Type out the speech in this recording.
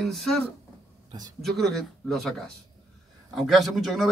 Pensar, yo creo que lo sacás. Aunque hace mucho que no.